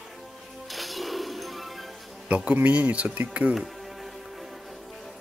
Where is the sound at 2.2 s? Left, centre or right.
Right.